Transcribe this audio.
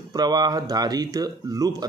પ્રવાહ ધારિત લૂપ.